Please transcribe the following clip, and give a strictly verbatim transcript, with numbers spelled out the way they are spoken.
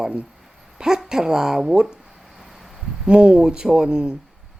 ภัทราวุธ หมู่ชน